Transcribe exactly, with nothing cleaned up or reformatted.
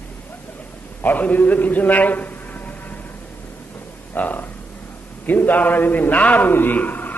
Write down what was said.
অসুবিধা কিছু নাই। কিন্তু আমরা যদি না বুঝি।